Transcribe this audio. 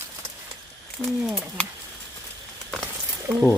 นี่ค่ะ โอ้